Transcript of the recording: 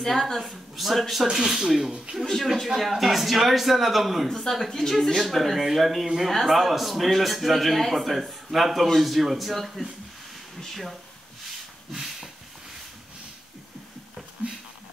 Senas, Сочувствую его. Užjaučiu ją. Ты издеваешься надо мной? Tu sako, tyčiojasi iš Нет, дорогая, я не имею права, смелости даже не хватает над тобой издеваться. Juoktis iš jo.